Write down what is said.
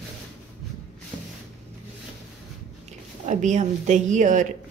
अभी हम दही और